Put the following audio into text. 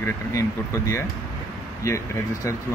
Integrator के input को दिया है, ये रेजिस्टर थ्रू।